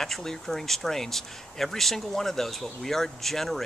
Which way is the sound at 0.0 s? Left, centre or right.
Centre.